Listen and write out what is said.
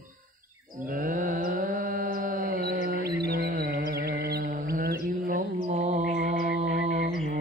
لا إله إلا الله.